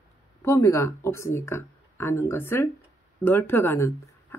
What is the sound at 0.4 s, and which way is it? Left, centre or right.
Speech, centre.